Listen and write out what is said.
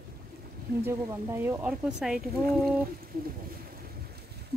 हिजोको भन्दा यो अर्को साइड हो।